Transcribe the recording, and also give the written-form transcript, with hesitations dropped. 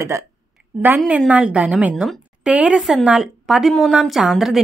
ധൻ എന്നാൽ ധനമെന്നും തേരസ് എന്നാൽ 13-ാം ചാന്ദ്രദിനം.